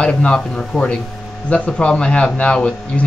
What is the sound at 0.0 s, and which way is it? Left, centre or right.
A man's voice, centre.